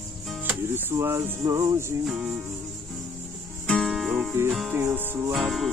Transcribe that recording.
Tire suas mãos de mim, não pertenço a você.